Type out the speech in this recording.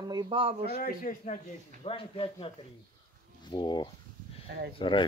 И бабушки. Сарай 6 на 10, баня 5 на 3. Во. Сарай.